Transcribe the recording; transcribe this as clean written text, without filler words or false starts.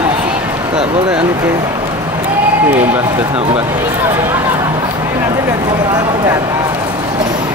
Tak boleh anaknya. Ini Mbah, tetap Mbah. Nanti dari Jakarta.